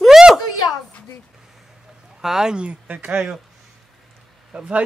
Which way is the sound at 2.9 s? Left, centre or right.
Right.